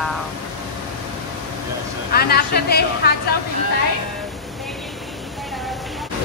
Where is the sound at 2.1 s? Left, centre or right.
Left.